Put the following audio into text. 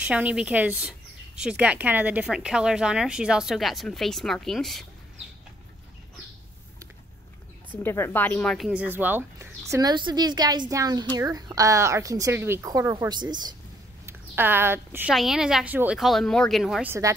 Shoney because she's got kind of the different colors on her. She's also got some face markings. Some different body markings as well. So most of these guys down here are considered to be quarter horses. Cheyenne is actually what we call a Morgan horse, so that's